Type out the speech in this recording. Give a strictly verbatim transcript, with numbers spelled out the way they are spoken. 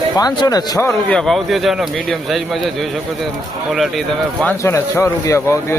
પાંચસો ને છ રૂપિયા ભાવ થયો છે એનો. મીડિયમ સાઇઝમાં છે, જોઈ શકો છો ક્વોલિટી તમે. પાંચસો ને છ રૂપિયા ભાવ થયો.